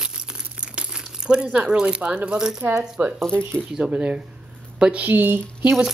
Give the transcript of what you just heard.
Puddin's not really fond of other cats, but oh, there she is. She's over there. But he was